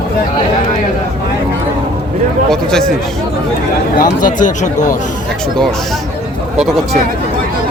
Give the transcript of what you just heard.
কত চাইছিস? দাম চাচ্ছে 110। 110। কত করছে?